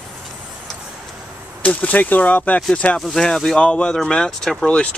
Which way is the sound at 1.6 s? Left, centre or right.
Left.